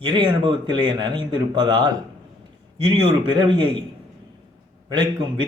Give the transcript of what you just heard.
இறை அனுபவத்திலே நனைந்திருப்பதால் இனியொரு பிறவியை விளைக்கும்.